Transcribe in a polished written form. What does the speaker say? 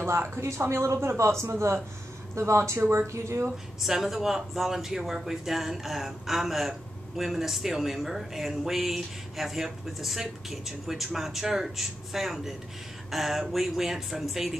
A lot. Could you tell me a little bit about some of the volunteer work you do? Some of the volunteer work we've done, I'm a Women of Steel member, and we have helped with the soup kitchen, which my church founded. We went from feeding